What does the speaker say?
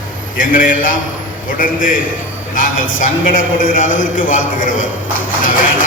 எங்களை எல்லாம் தொடர்ந்து நாங்கள் சங்கடப்படுகிற அளவிற்கு வாழ்த்துகிறவர். நான் வேண்டாம்.